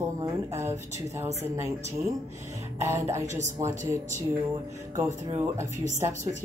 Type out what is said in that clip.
Full moon of 2019, and I just wanted to go through a few steps with you.